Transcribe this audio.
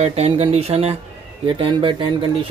10 condition है, ये 10 by 10 condition.